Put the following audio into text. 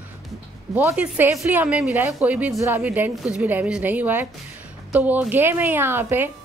बहुत ही सेफली हमें मिला है, कोई भी ज़रा भी डेंट कुछ भी डैमेज नहीं हुआ है। तो वो गेम है यहाँ पे।